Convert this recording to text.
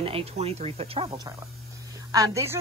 A 23-foot travel trailer. These are